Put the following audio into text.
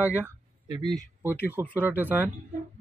आ गया, ये भी बहुत ही खूबसूरत डिज़ाइन।